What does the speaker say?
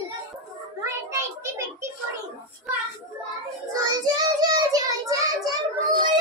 মই এটা ইটি বেটি কৰিম। চল চল চল চল চল চল।